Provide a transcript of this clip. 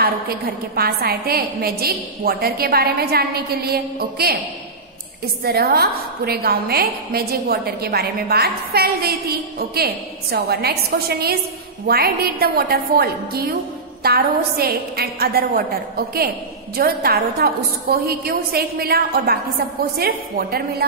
तारो के घर के पास आए थे मैजिक वाटर के बारे में जानने के लिए। ओके, इस तरह पूरे गांव में मैजिक वाटर के बारे में बात फैल गई थी। Okay, so our next question is why did the waterfall give Taro sake and other water? Okay, जो तारो था उसको ही क्यों सेक मिला और बाकी सबको सिर्फ वाटर मिला?